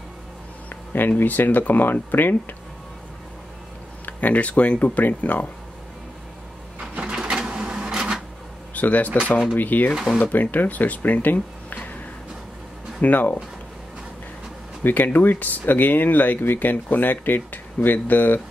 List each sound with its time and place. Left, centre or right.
0.7 s speech: left
4.0 s speech: left
6.8 s printer: centre
8.7 s speech: left
11.3 s a sound: left
13.0 s speech: left
14.8 s speech: left